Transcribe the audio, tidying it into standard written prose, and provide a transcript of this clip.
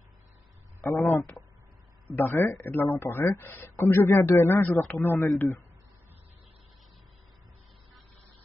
À la lampe d'arrêt et de la lampe arrêt. Comme je viens de L1, je dois retourner en L2.